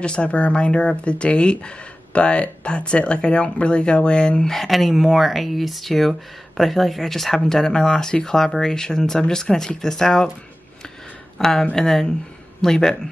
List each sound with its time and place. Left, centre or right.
0.0 s speech: left
4.6 s speech: centre
11.3 s speech: centre